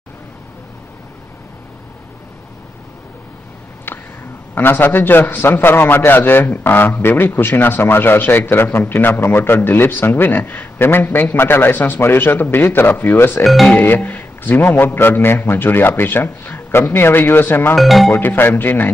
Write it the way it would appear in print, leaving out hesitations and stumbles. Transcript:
આના સાથે જ સનફાર્મા માટે આજે બેવડી ખુશીના સમાચાર છે. એક તરફ કંપનીના પ્રમોટર દિલીપ સંઘવીને પેમેન્ટ બેંક માટે લાયસન્સ મળ્યું છે, તો બીજી તરફ યુએસ એફડીએએ ઝિમોમોટ ડ્રગને મંજૂરી આપી છે. કંપની હવે યુએસએમાં 45 mg,